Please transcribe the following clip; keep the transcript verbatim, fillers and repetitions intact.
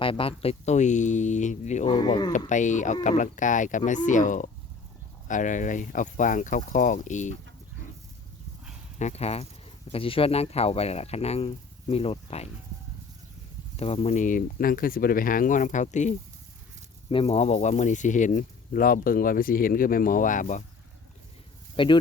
ไปบ้านตุยตุยลีโอบอกจะไปออกกำลังกายกับแม่เสี่ยว อะไรอะไรเอาฟางเข้าคอกอีก นะคะก็สิชวนนางเฒ่าไปแหละค่ะนั่งมีรถไป แต่ว่ามื้อนี้นั่งคือสิบ่ได้ไปหาง้อน้ำเขาติ แม่หมอบอกว่ามื้อนี้สิเห็นรอเบิ่งว่ามันสิเห็นคือแม่หมอว่าบ่ ไปดู